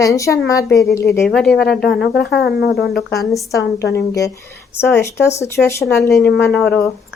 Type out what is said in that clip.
Tension ಮಾಡಬೇಡಿ. ಇಲ್ಲಿ ದೇವರದ್ದು ಅನುಗ್ರಹ ಅನ್ನೋದು ಒಂದು ಕಾಣಿಸ್ತಾ ಉಂಟು ನಿಮಗೆ. ಸೊ ಎಷ್ಟೋ ಸಿಚುವೇಶನಲ್ಲಿ ನಿಮ್ಮನ್ನವರು.